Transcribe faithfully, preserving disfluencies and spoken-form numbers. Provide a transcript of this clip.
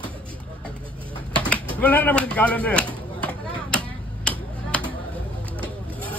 இவ்வளவு நேரம் என்ன பண்ணுது காலையில இருந்து?